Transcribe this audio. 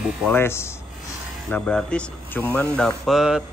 Poles. Nah, berarti cuman dapet.